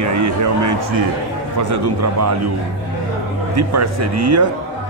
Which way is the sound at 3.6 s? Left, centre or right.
Right.